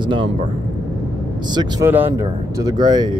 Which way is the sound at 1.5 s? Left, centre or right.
Centre.